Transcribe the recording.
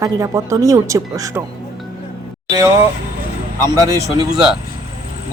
নিরাপত্তা নিয়ে উঠছে প্রশ্ন। আমরা এই শনি পূজা।